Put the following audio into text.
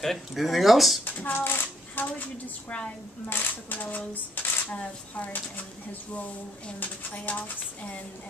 Okay. Anything else? How would you describe Mike Zuccarello's part and his role in the playoffs and